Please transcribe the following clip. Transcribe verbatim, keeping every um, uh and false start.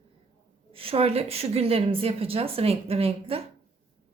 Şöyle şu güllerimizi yapacağız. Renkli renkli.